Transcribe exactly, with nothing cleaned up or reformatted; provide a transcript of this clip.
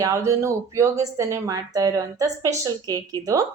ಯಾವುದನ್ನು ಉಪಯೋಗಿಸ್ದೇನೆ ಮಾಡ್ತಾ ಇರೋವಂಥ ಸ್ಪೆಷಲ್ ಕೇಕ್ ಇದು.